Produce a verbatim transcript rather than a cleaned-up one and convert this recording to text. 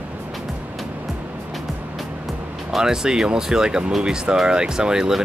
Honestly, you almost feel like a movie star, like somebody living